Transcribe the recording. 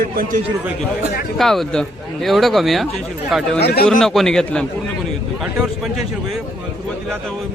85 रुपये किलो. काय होतं एवढं कमी हा काटे? म्हणजे पूर्ण कोणी घेतलं? पूर्ण कोणी घेतो काट्यावर 85 रुपये सुरुवातीला आता.